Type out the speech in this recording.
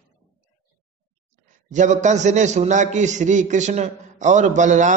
जब कंस ने सुना कि श्री कृष्ण और बलराम।